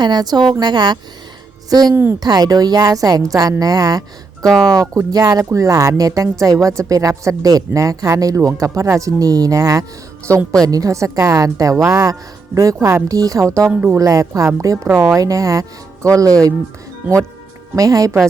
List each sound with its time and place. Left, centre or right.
0.0 s a woman's voice: right
13.7 s speech: right
14.0 s speech: right
17.7 s speech: right